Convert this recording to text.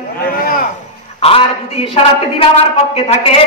আর যদি সারা পৃথিবী আমার পক্ষে থাকে।